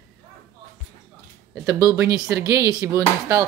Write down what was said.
Это был бы не Сергей, если бы он не стал.